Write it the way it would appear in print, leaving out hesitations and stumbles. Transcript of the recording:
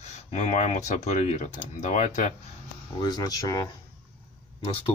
Ми маємо це перевірити. Давайте визначимо наступне.